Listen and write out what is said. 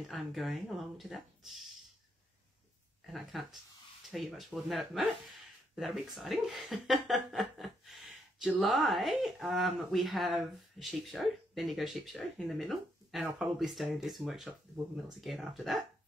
I'm going along to that. And I can't tell you much more than that at the moment, but that'll be exciting. July, we have a sheep show, Bendigo Sheep Show in the middle, and I'll probably stay and do some workshops at the Woollen Mills again after that.